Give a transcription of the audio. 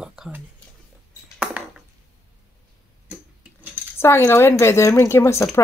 Khan. Sang ilo en ve dem ring kima surprise.